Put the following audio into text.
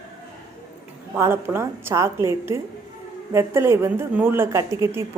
வாழைப்பழம், சாக்லேட்டு, வெத்தலை வந்து நூலில் கட்டி கட்டி.